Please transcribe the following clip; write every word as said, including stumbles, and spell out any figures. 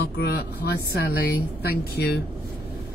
Margaret. Hi, Sally. Thank you.